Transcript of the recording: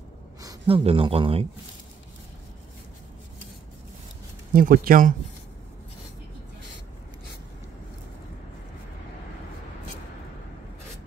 なんで泣かない？猫ちゃん。